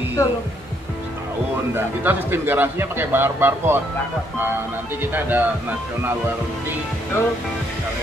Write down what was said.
Setahun, dan kita sistem garansinya pakai barcode. Nah, nanti kita ada national warranty. Betul.